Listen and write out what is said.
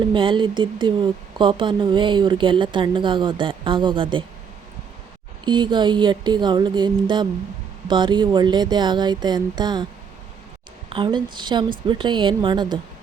ಮೇಲಿದ್ದಿದ್ದು ಕೋಪನೂ ಇವ್ರಿಗೆಲ್ಲ ತಣ್ಣಗಾಗೋದೆ ಆಗೋಗದೆ. ಈಗ ಈ ಹಟ್ಟಿಗೆ ಅವಳಿಗಿಂದ ಭಾರಿ ಒಳ್ಳೆಯದೇ ಆಗೈತೆ ಅಂತ ಅವಳನ್ನ ಕ್ಷಮಿಸ್ಬಿಟ್ರೆ ಏನು ಮಾಡೋದು?